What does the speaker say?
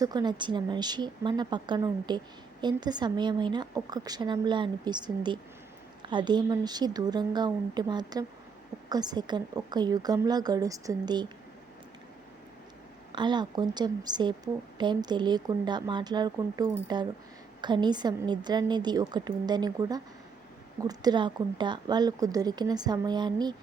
మనసుకు నచ్చిన మనిషి మన పక్కన ఉంటే ఎంత సమయమైనా ఒక్క క్షణంలా అనిపిస్తుంది. అదే మనిషి దూరంగా ఉంటే మాత్రం ఒక్క సెకండ్ ఒక్క యుగంలా గడుస్తుంది. అలా కొంచెం సేపు టైం తెలియకుండా మాట్లాడుకుంటూ ఉంటారు. కనీసం నిద్ర అనేది ఒకటి ఉందని కూడా గుర్తు రాకుండా వాళ్ళకు దొరికిన సమయాన్ని.